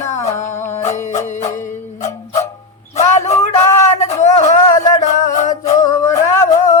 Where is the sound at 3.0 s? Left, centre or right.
Left.